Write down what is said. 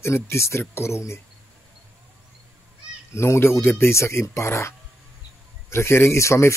In het district Coronie. Now de un de bezig in Para. Regering, is fa mi e